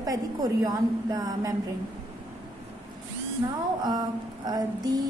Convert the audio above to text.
By the chorion membrane. Now the